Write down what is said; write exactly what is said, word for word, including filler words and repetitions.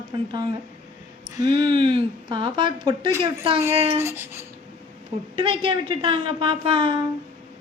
பண்ணிட்டாங்க. ம் பாப்பாவுக்கு பொட்டு வைக்க விட்டாங்க, பொட்டு வைக்க விட்டுட்டாங்க பாப்பா.